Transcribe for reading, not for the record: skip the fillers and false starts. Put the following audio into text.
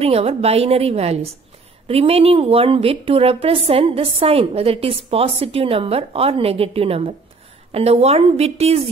Our binary values. Remaining one bit to represent the sign, whether it is positive number or negative number. And the one bit is